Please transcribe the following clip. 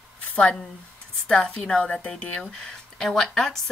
fun stuff, you know, that they do and whatnot.